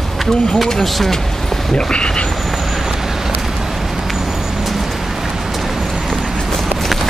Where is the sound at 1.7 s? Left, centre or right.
Left.